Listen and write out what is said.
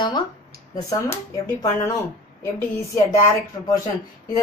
இந்த சம்ம எப்படி பண்ணணும், எப்படி ஈஸியாக டைரக்ட் ப்ரொபோர்ஷன் இதை.